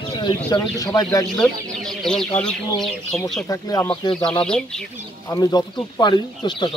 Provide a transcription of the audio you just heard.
এই চ্যানেলটি সবাই দেখবেন এবং কারোর কোনো সমস্যা থাকলে আমাকে জানাবেন, আমি যতটুকু পারি চেষ্টা করব।